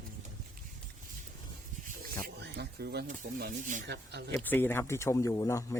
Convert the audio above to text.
ครับ นะถือไว้ให้ผมหน่อยนิดนึง ครับเอาเลย FC นะครับที่ชมอยู่เนาะไม่